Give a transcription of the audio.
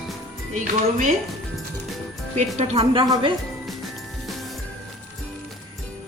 এই গরমে পেটটা ঠান্ডা হবে।